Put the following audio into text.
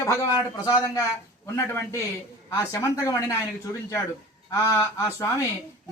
భగవానుడు ప్రసాదంగా ఉన్నటువంటి ఆ శమంతకమణిని ఆయనకు చూపించాడు. ఆ స్వామి.